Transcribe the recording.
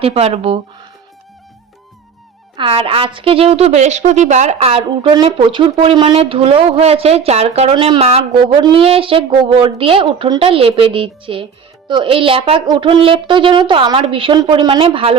পারবো। আর আজকে যেহেতু বৃহস্পতিবার আর উঠোনে প্রচুর পরিমাণে ধুলোও হয়েছে, যার কারণে মা গোবর নিয়ে এসে গোবর দিয়ে উঠোনটা লেপে দিচ্ছে। তো এই লেপা উঠোন লেপতেও যেন তো আমার ভীষণ পরিমাণে ভালো।